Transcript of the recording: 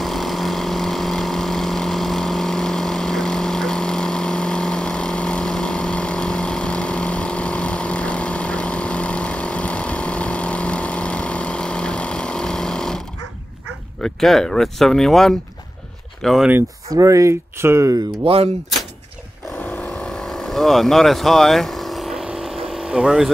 Okay, we're at 71. Going in 3, 2, 1. Oh, not as high. But where is